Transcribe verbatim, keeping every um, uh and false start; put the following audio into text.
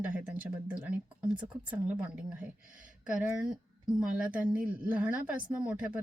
आहे त्यांच्याबद्दल आणि आमचं खूप चांगलं बॉन्डिंग आहे, कारण मला त्यांनी लहानापासनं मोठ्यापर्यंत.